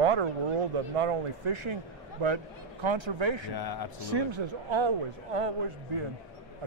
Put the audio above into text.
Broader world of not only fishing, but conservation. Yeah, absolutely. Simms has always, always been a